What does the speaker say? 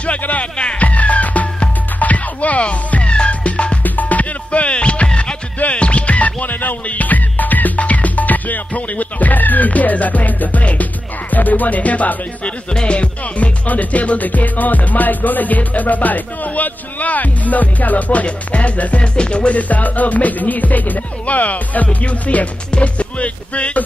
Check it out now. Oh, wow. In effect, out today, one and only Jam Pony with the Yes, I claim to fame. Everyone in hip hop name. Mix on the table, the kid on the mic, gonna get everybody. Doing what you like. He's known in California as a sensation with his style of making. He's taking the love. Ever you see him, it's Slick Vic.